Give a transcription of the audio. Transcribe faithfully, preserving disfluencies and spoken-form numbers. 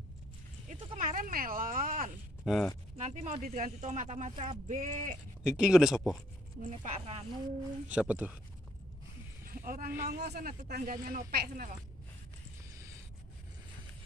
Itu kemarin melon. Nah, Nanti mau diganti tomat sama cabe. Iki nggone sapa? Ini Pak Ranu. Siapa tuh? Orang Nongo sana, tetangganya Nopek sana kok.